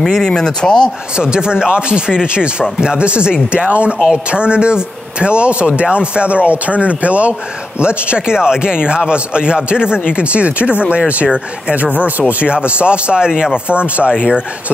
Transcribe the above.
Medium and the tall, so different options for you to choose from. Now this is a down alternative pillow, so down feather alternative pillow. Let's check it out. Again, you have two different, you can see the two different layers here, and it's reversible. So you have a soft side and you have a firm side here. So